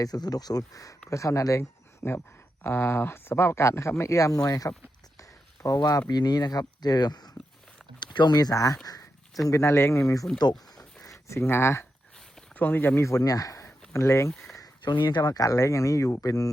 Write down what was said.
0060 เพื่อเข้านาแล้งนะครับ สภาพอากาศนะครับไม่เอื้ออำนวยครับ เพราะว่าปีนี้นะครับเจอ ช่วงเมษา ซึ่งเป็นหน้าแล้งเนี่ยมีฝนตก สิงหา ช่วงที่จะมีฝนเนี่ยมันแล้งช่วงนี้นะครับอากาศแล้งอย่างนี้อยู่เป็น